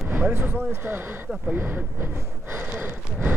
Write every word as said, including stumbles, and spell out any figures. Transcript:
Para eso son estas rutas, para ir practicando.